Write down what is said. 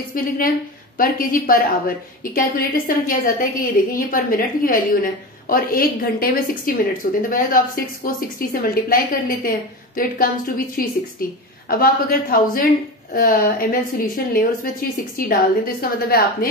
6 milligram per kg per hour। ये calculate इस तरह किया जाता है कि ये देखें, ये पर मिनट की वैल्यू है और एक घंटे में 60 मिनट्स होते हैं, तो पहले तो आप 6 को 60 से मल्टीप्लाई कर लेते हैं तो it comes to be 360। अब आप अगर 1000 ml solution लें और उसमें 360 डाल दें तो इसका मतलब है आपने।